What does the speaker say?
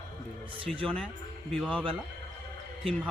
সৃজনে বিবাহ বেলা। থিম।